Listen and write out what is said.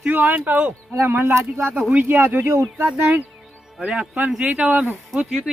થયું હોય ને પાહુ. અરે, મને લાગ્યું કે આ તો હુઈ ગયા, જોજે ઉઠતા જ નહીં. અરે, પણ જઈ તો આમ શું થયું તું?